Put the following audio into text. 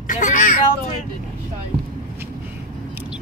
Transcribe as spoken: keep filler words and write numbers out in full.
Everyone belted?